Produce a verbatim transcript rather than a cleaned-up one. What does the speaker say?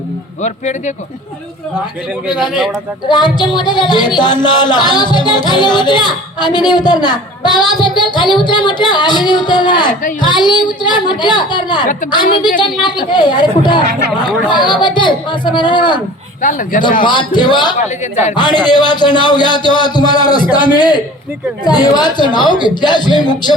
और पेड़ देखो. लहानचे मोठे झाले आम्ही. घेताना लहानचे मोठे बाबाबद्दल खाली झाले. उतरा. आम्ही नाही उतरणार. बाबाबद्दल खाली उतरा म्हटलं. आम्ही नाही उतरणार. खाली उतरा नाही म्हटलं. उतरणार. आम्ही बी चढणार नाही. ए, अरे कुठं? बाबाबद्दल. असं म्हणा ना मग. इथं मात ठेवा आणि देवाचं नाव घ्या, तेव्हा तुम्हाला रस्ता मिळेल. देवाचं नाव घेतल्याशिवाय मोक्ष.